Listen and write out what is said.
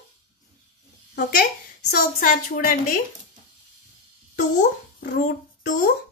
Okay, so ఒకసారి చూడండి, 2 √2.